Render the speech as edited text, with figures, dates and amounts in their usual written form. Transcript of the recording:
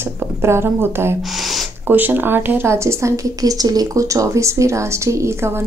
प्रारंभ होता है। क्वेश्चन 8 है, राजस्थान के किस जिले को 24वीं राष्ट्रीय ई।